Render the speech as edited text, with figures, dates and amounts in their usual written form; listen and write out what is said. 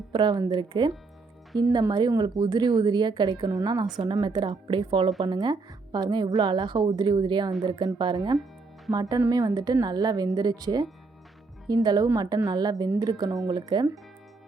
சூப்பராக வந்திருக்கு. இந்த மாதிரி உங்களுக்கு உதிரி உதிரியாக கிடைக்கணுன்னா நான் சொன்ன மெத்தட் அப்படியே ஃபாலோ பண்ணுங்கள். பாருங்கள் எவ்வளோ அழகாக உதிரி உதிரியாக வந்திருக்குன்னு பாருங்கள். மட்டனுமே வந்துட்டு நல்லா வெந்துருச்சு. இந்த அளவு மட்டன் நல்லா வெந்திருக்கணும் உங்களுக்கு.